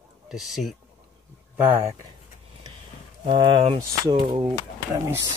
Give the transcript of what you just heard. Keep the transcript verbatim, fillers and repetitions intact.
the seat back. Um, so let me see.